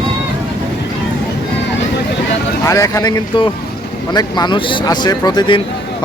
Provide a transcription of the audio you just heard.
আর এখানে কিন্তু অনেক মানুষ আসে প্রতিদিন।